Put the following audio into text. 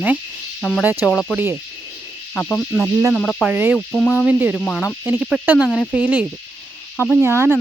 നമ്മുടെ ചോളപ്പൊടിയെ. അപ്പം നല്ല നമ്മുടെ പഴയ ഉപ്പുമാവിന്റെ ഒരു മണം എനിക്ക് പെട്ടെന്ന് അങ്ങനെ ഫീൽ ചെയ്തു. അപ്പം ഞാൻ.